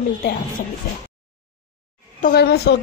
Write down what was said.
मिलते हैं आप सभी से। तो अगर मैं सो।